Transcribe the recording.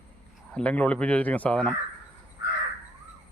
അല്ലെങ്കിൽ ഒളിപ്പിച്ച് വെച്ചിരിക്കുന്ന സാധനം.